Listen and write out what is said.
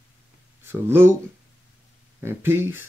Salute and peace.